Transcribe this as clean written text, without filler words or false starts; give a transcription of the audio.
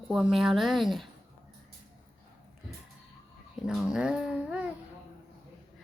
กลัวแมวเลยเนี่ย พี่น้องเอ้ย